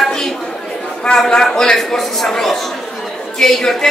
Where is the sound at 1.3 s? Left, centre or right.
Centre.